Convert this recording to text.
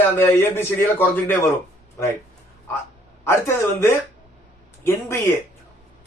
அந்த ஏபிசிடியில குறைஞ்சிக்கிட்டே வரும். ரைட். அடுத்தது வந்து என்பிஏ.